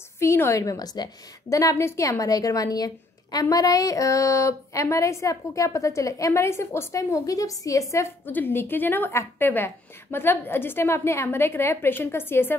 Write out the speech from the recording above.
Sphenoid में मसला है। Then आपने इसकी MRI करवानी है। MRI से आपको क्या पता चला, MRI सिर्फ उस टाइम होगी जब CSF जो लीकेज है ना वो एक्टिव है, मतलब जिस टाइम आपने MRI कराया पेशेंट का CSF।